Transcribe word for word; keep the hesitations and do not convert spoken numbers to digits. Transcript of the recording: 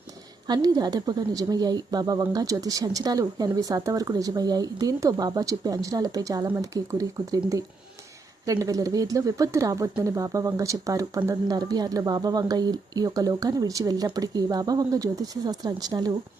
అన్నీ దాదాపుగా నిజమయ్యాయి. బాబా వంగా జ్యోతిష అంచనాలు ఎనభై శాతం వరకు నిజమయ్యాయి. దీంతో బాబా చెప్పే అంచనాలపై చాలామందికి గురి కుదిరింది. రెండు వేల ఇరవై ఐదులో విపత్తు రాబోతుందని బాబా వంగ చెప్పారు. పంతొమ్మిది వందల అరవై ఆరులో బాబా వంగ ఈ యొక్క లోకాన్ని విడిచి వెళ్ళినప్పటికీ బాబా వంగ జ్యోతిష శాస్త్ర అంచనాలు.